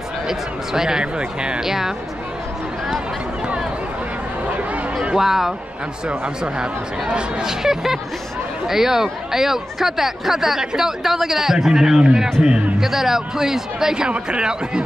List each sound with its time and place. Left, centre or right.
0.3 s speech: centre
1.6 s speech: centre
5.1 s speech: centre
6.0 s speech: right
7.4 s speech: centre